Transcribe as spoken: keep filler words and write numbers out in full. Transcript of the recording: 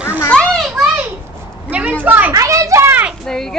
Wait, wait! Let me try. I can try. There you go.